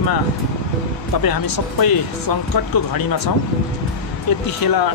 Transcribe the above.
तपाईँ हामी सबै सङ्कटको घडीमा छौँ। यतिखेर।